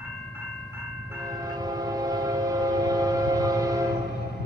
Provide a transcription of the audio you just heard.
(no speech)